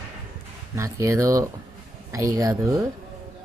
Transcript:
నాకేదో అయి కాదు.